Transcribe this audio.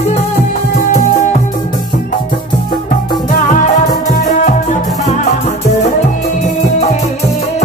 Ngarep-ngarep tepang deui.